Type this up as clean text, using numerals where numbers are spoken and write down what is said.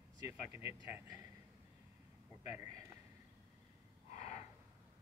See if I can hit 10 or better.